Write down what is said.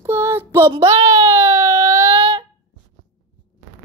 Squad Bomber.